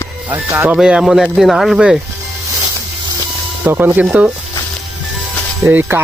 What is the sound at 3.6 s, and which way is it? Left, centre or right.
Speech, right.